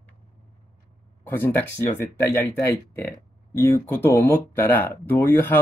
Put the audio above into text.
個人タクシーを絶対やりたいっていうことを思ったら、どういうハー